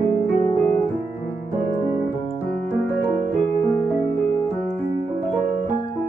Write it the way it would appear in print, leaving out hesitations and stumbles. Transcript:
(no speech)